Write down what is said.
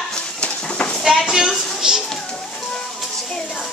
Statues.